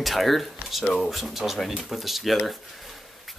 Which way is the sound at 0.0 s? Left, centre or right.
Centre.